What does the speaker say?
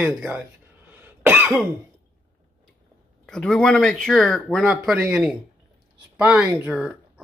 Hands, guys. Because we want to make sure we're not putting any spines or